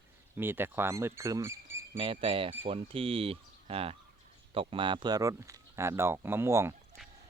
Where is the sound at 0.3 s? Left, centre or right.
Centre.